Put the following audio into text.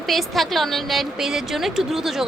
Page থাকলে online পেজের জন্য একটু দ্রুত।